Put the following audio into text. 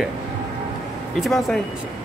一番最初。